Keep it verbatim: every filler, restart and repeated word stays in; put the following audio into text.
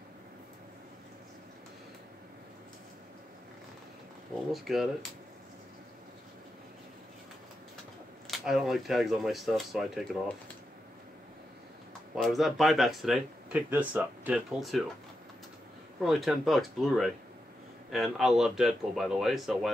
Almost got it. I don't like tags on my stuff, so I take it off. While I was at Buybacks today, picked this up, Deadpool two. For only ten bucks, Blu-ray. And I love Deadpool, by the way, so why